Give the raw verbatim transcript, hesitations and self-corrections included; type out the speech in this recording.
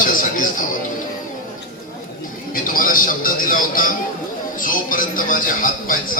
पक्षासाठीच धावत होतो. मी तुम्हाला शब्द दिला होता, जोपर्यंत माझे हातपाय.